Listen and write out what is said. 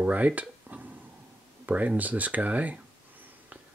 Right, brightens the sky.